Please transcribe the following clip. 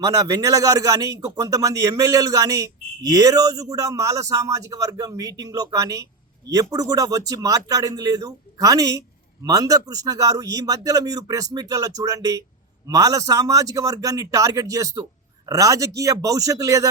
మన వెన్నెల గారు కానీ, ఇంకో కొంతమంది ఎమ్మెల్యేలు కానీ ఏ రోజు కూడా మాల సామాజిక వర్గం మీటింగ్లో కానీ ఎప్పుడు కూడా వచ్చి మాట్లాడింది లేదు. కానీ మందకృష్ణ గారు ఈ మధ్యలో మీరు ప్రెస్ మీట్లలో చూడండి, మాల సామాజిక వర్గాన్ని టార్గెట్ చేస్తూ రాజకీయ భవిష్యత్తు.